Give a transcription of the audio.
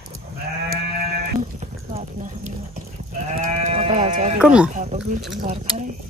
भात नखाने। पकाइहाल्छ अघि। कुन? खाएको भर्खरै।